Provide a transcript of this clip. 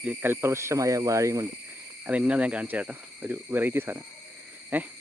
കൽപ്പവൃക്ഷമായ വാഴയും കൊണ്ട്. അതെന്നാ ഞാൻ കാണിച്ചു കേട്ടോ, ഒരു വെറൈറ്റി സാധനം.